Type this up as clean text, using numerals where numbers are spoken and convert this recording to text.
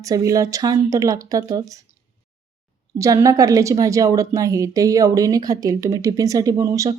चवीला छान तर लागतातच. ज्यांना कारल्याची भाजी आवडत नाही तेही आवडीने खातील. तुम्ही टिफिनसाठी बनवू शकता.